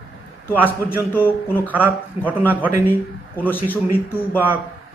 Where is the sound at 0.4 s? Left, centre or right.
Centre.